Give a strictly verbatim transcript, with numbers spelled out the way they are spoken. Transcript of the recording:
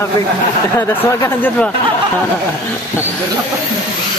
Daswagan jud ba?